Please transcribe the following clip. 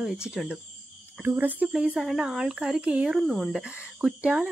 വെച്ചിട്ടുണ്ട്. Tourist place ആയതുകൊണ്ട് ആൾക്കാർ കയറുന്നുമുണ്ട്. കുറ്റാലം.